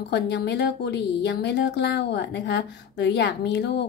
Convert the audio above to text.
คนยังไม่เลิกบุหรี่ยังไม่เลิกเหล้าอ่ะนะคะ หรืออยากมีลูก